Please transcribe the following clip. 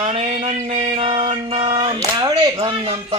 நானே நன்னே நான்னாம். எப்படி? நன்னம்.